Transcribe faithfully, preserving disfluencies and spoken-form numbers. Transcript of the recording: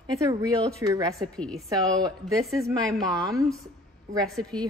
It's a real true recipe. So this is my mom's recipe.